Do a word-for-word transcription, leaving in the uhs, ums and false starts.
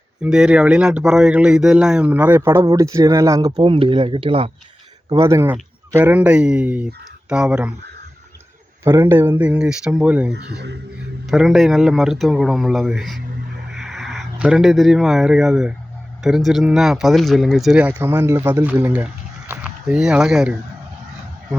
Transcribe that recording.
இந்த ஏரியா வெளிநாட்டு பறவைகள் இதெல்லாம் நிறைய படம் பிடிச்சிருக்கனால அங்கே போக முடியல கிட்டலாம். இங்கே பார்த்துங்க, பிரண்டை தாவரம். பிரண்டை வந்து இங்கே இஷ்டம் போல் நிற்கி. பிரண்டை நல்ல மருத்துவ குணம் உள்ளது. பிரண்டை தெரியுமா யாருக்காவது? தெரிஞ்சிருந்தா பதில் சொல்லுங்கள், சரியா? கமெண்டில் பதில் சொல்லுங்கள். பெரிய அழகாக இருக்குது.